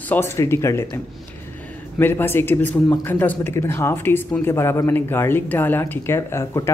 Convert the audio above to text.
Sauce ready कर लेते हैं। मेरे पास 1 टेबलस्पून मक्खन था, उसमें तकरीबन हाफ टी स्पून के बराबर मैंने गार्लिक डाला, ठीक है, कुटा।